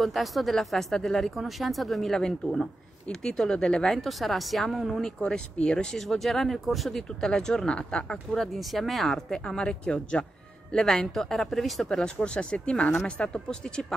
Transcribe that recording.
Contesto della Festa della Riconoscenza 2021. Il titolo dell'evento sarà Siamo un unico respiro e si svolgerà nel corso di tutta la giornata a cura di Insieme Arte a Mare Chioggia. L'evento era previsto per la scorsa settimana ma è stato posticipato.